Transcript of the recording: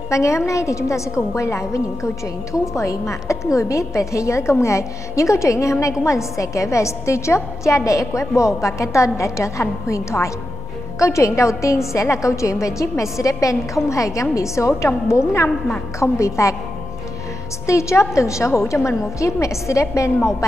Và ngày hôm nay thì chúng ta sẽ cùng quay lại với những câu chuyện thú vị mà ít người biết về thế giới công nghệ. Những câu chuyện ngày hôm nay của mình sẽ kể về Steve Jobs, cha đẻ của Apple và cái tên đã trở thành huyền thoại. Câu chuyện đầu tiên sẽ là câu chuyện về chiếc Mercedes-Benz không hề gắn biển số trong 4 năm mà không bị phạt. Steve Jobs từng sở hữu cho mình một chiếc Mercedes-Benz màu bạc.